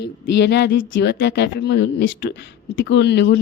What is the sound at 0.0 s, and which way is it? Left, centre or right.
Speech, left.